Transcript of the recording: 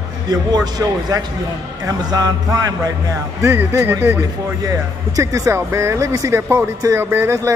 The award show is actually on Amazon Prime right now. Dig it, dig it, dig it. 2024, yeah. But check this out, man. Let me see that ponytail, man. That's